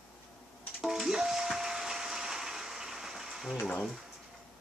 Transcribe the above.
Yes. 21.